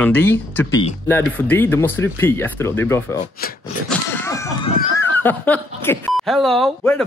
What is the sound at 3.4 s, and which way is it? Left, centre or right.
Speech, left.